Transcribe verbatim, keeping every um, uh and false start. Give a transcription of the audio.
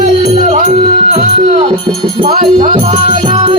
वल्लभा माझ्या माना.